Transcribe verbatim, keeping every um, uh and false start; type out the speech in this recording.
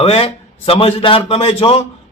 હવે સમજદાર તમે છો.